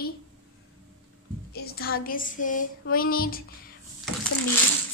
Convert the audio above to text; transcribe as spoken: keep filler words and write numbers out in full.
इस धागे से we need some beads.